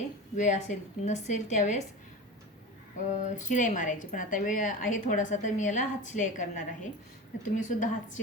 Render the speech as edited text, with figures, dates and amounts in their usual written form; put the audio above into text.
वेळ असेल नसेल त्यावेळेस शिलाई मारायची, पण आता वेळ आहे थोडासा, तर मी याला हात शिलाई करणार आहे. तर तुम्हीसुद्धा हात.